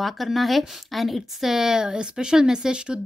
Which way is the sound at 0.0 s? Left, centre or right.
Centre.